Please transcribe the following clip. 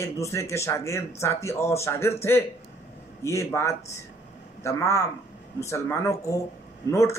एक दूसरे के शागिर्द, साथी और शागिर्द थे। ये बात तमाम मुसलमानों को नोट।